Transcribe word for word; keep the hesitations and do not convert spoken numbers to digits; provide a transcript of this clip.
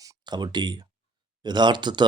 కాబట్టి యథార్థత.